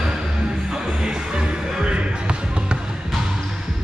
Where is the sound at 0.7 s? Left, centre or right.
Centre.